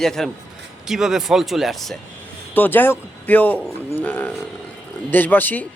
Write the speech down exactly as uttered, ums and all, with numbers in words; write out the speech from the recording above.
দেখেন কীভাবে ফল চলে আসছে। তো যাই হোক প্রিয় দেশবাসী।